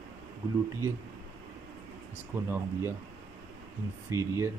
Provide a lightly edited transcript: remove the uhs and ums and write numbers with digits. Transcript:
Gluteal, इसको नाम दिया इंफीरियर।